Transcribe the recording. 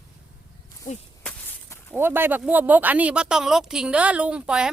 อุ้ย โอ้ยใบบักบัวบก อันนี้บ่ต้องลกทิ้งเด้อลุงปล่อยให้